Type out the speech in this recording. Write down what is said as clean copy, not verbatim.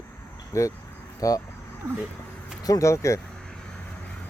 넷, 다, 25개.